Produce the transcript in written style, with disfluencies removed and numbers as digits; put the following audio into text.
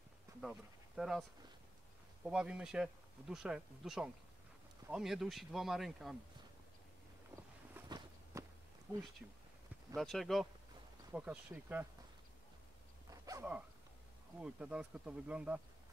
Dobra, teraz pobawimy się w duszonki. On mnie dusi dwoma rękami. Puścił. Dlaczego? Pokaż szyjkę. O, chuj, pedalsko to wygląda.